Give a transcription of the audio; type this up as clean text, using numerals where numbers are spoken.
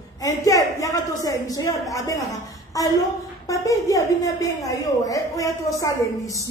Intel yaka tosala émission. Ye abengaka: "Allo, papa Edi, abini abenga yo, oya tosala émission."